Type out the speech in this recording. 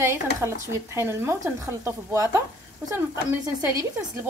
هنايا تنخلط شوية الطحين والماء وتنخلطو في بواطه، ملي تنسالي بيه تنسد.